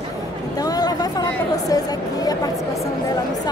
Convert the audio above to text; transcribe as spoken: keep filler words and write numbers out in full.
Então ela vai falar para vocês aqui a participação dela no